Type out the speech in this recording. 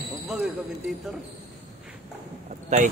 Hubag yung commentator. Patay.